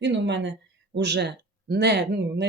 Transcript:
Він у мене вже не, ну, не